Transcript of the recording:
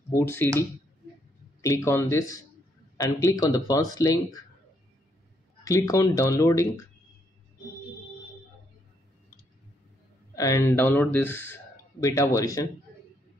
BootCD. Click on this and click on the first link. Click on downloading and download this beta version.